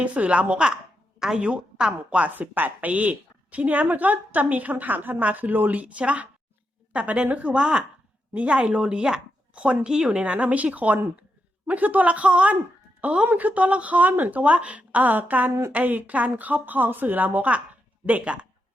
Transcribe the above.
สื่อลามกอะอายุต่ำกว่า 18 ปี ทีเนี้ยมันก็จะมีคำถามถัดมาคือโลลิใช่ปะ แต่ประเด็นก็คือว่านิยายโลลิอะคนที่อยู่ในนั้นอะไม่ใช่คน มันคือตัวละคร เออ มันคือตัวละครเหมือนกับว่าการครอบครองสื่อลามกอะเด็กอะ